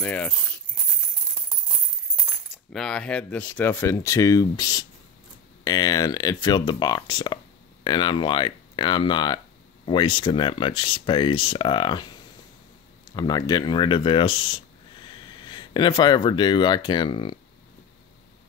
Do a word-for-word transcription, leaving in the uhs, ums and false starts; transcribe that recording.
This. Now, I had this stuff in tubes, and it filled the box up. And I'm like, I'm not wasting that much space. Uh, I'm not getting rid of this. And if I ever do, I can